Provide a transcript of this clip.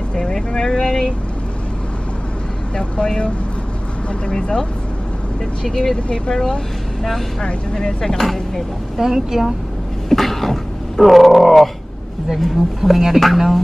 Stay away from everybody. They'll call you with the results. Did she give you the paper at all? No? All right, just give me a second. I'll give you the paper. Thank you. Oh. Is there goop coming out of your nose?